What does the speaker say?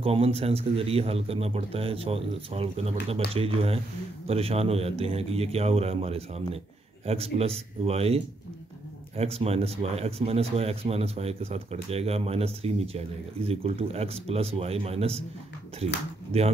Common sense के ज़रिए हल करना पड़ता है, सॉल्व करना पड़ता है। बच्चे जो हैं परेशान हो जाते हैं कि ये क्या हो रहा है हमारे सामने। X plus y x minus y x minus y x minus y के साथ कट जाएगा, -3 नीचे आ जाएगा, is equal to x plus y minus 3। ध्यान।